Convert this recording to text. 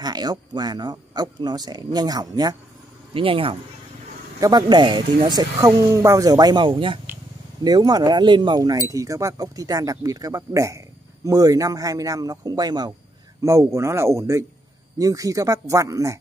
Hại ốc và ốc nó sẽ nhanh hỏng nhá. Nó nhanh hỏng. Các bác để thì nó sẽ không bao giờ bay màu nhá. Nếu mà nó đã lên màu này thì các bác ốc titan đặc biệt các bác để 10 năm 20 năm nó không bay màu. Màu của nó là ổn định. Nhưng khi các bác vặn này.